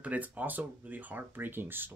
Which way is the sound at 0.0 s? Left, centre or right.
Right.